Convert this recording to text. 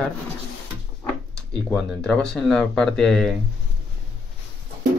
Y cuando entrabas en la parte.